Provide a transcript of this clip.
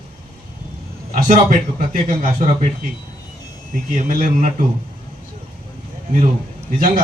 అశ్వరావుపేటకు, ప్రత్యేకంగా అశ్వరావుపేటకి మీకు ఎమ్మెల్యే ఉన్నట్టు మీరు నిజంగా.